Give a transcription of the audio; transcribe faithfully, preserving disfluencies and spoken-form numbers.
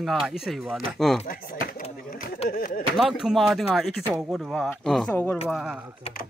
Nga isei wa na. Lak thuma dinga ikicho go wa ikicho go wa.